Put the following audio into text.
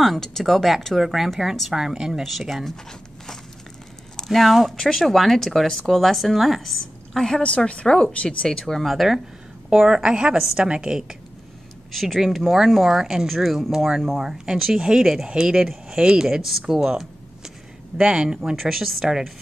Longed to go back to her grandparents' farm in Michigan. Now, Tricia wanted to go to school less and less. "I have a sore throat," she'd say to her mother, or "I have a stomach ache." She dreamed more and more and drew more and more, and she hated, hated, hated school. Then, when Tricia started